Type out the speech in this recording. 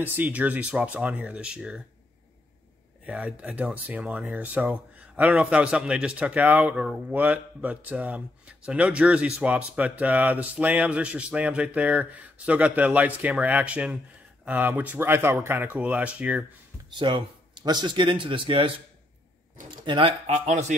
See jersey swaps on here this year. Yeah, I don't see them on here. So I don't know if that was something they just took out or what, but so no jersey swaps, but the slams, there's your slams right there. Still got the lights, camera, action, which I thought were kind of cool last year. So let's just get into this, guys. And I honestly,